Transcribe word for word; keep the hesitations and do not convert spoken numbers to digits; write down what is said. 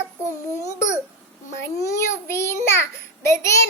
മുമ്പ് മഞ്ഞു വീണ.